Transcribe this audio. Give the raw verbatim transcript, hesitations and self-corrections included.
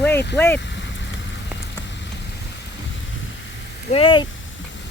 Wait, wait. Wait.